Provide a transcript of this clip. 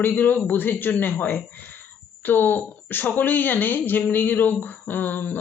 মৃগীরোগ বুধের জন্যে হয়। তো সকলেই জানে যে মৃগীরোগ।